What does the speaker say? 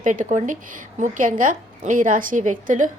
పెట్టుకోండి. ముఖ్యంగా ఈ రాశి వ్యక్తులు.